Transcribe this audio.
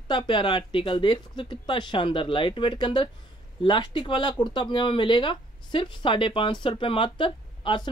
कितना प्यारा आर्टिकल देख सकते हो, कितना शानदार लाइट वेट के अंदर लास्टिक वाला कुर्ता पजामा मिलेगा सिर्फ 550 रुपये मात्र।